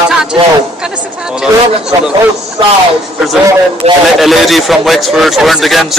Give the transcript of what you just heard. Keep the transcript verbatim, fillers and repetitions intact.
Whoa. There's a, a lady from Wexford, Werndegenzi.